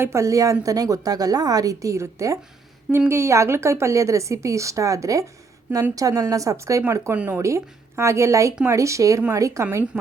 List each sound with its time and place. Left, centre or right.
0.0 s a woman's voice: right
6.8 s a woman's voice: right
9.9 s speech: right